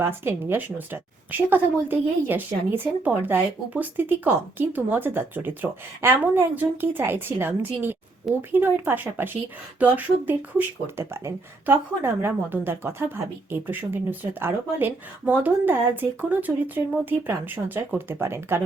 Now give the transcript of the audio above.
বাছলেন ইয়াশ নুসরাত। সে কথা বলতে গিয়ে ইয়াশ জানিয়েছেন, পর্দায় উপস্থিতি কম কিন্তু মজাদার চরিত্র। এমন একজনকে চাইছিলাম যিনি অভিনয়ের পাশাপাশি দর্শকদের খুশি করতে পারেন। তখন আমরা মদনদার কথা ভাবি। এই প্রসঙ্গে নুসরাত আরো বলেন, মদনদা যে কোনো চরিত্রের মধ্যেই প্রাণ সঞ্চার করতে পারেন, কারণ।